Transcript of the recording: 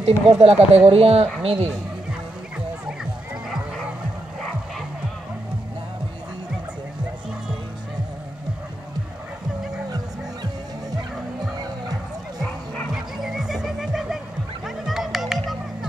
Últim gos de la categoria Midi.